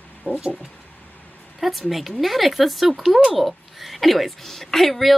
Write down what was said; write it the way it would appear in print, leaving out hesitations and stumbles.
Oh, that's magnetic. That's so cool. Anyways, I